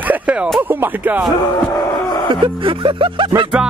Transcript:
Hell. Oh my God. McDonald's.